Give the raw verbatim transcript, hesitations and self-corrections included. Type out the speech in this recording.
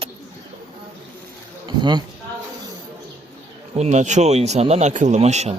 Hı. Bunlar çoğu insandan akıllı maşallah.